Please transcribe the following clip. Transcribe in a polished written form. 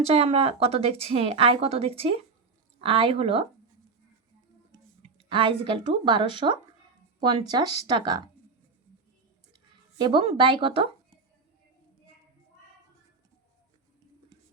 সঞ্চয় আমরা কত দেখছি, আয় কত দেখছি? আয় হলো I is equal to 1250 টাকা এবং ব্যয় কত?